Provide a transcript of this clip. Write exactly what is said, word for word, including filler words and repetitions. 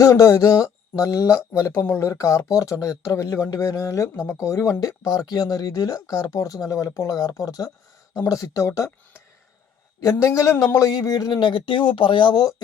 ഇതുണ്ടോ, ഇത് നല്ല വലിപ്പമുള്ളൊരു കാർ പോർച്ചുണ്ട്. എത്ര വലിയ വണ്ടി വേണമെങ്കിലും നമുക്ക് ഒരു വണ്ടി പാർക്ക് ചെയ്യാവുന്ന രീതിയിൽ കാർ പോർച്ച്, നല്ല വലിപ്പമുള്ള കാർ പോർച്ച്. നമ്മുടെ സിറ്റ് ഔട്ട്. എന്തെങ്കിലും നമ്മൾ ഈ വീടിന് നെഗറ്റീവ് പറയാവോ?